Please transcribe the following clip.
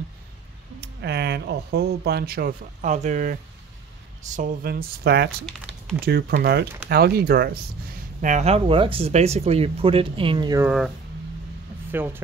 and a whole bunch of other solvents that do promote algae growth. Now how it works is basically you put it in your filter.